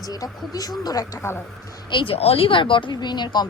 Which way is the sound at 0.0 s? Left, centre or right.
Left.